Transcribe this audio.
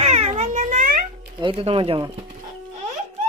এই তো তোমার জামা।